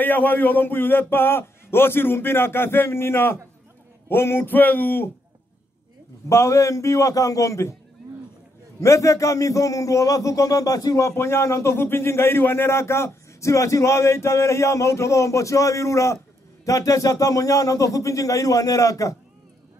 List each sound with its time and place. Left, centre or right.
0.0 s a man's voice: left
6.2 s a man's voice: left
8.8 s a man's voice: left
11.1 s a man's voice: left